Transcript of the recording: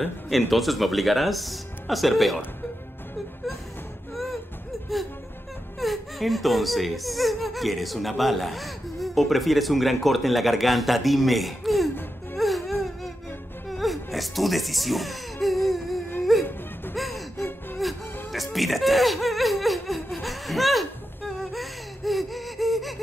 Entonces me obligarás a ser peor. Entonces, ¿quieres una bala? ¿O prefieres un gran corte en la garganta? Dime. Es tu decisión. Despídete.